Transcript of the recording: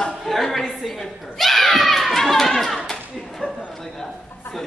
Everybody sing with her. Like that?